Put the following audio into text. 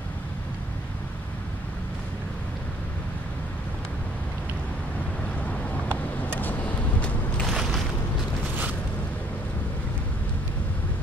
(no speech)